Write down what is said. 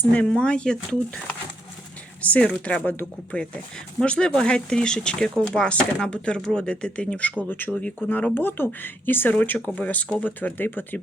Немає тут сиру, треба докупити. Можливо, геть трішечки ковбаски на бутерброди дитині в школу, чоловіку на роботу, і сирочок обов'язково твердий потрібно.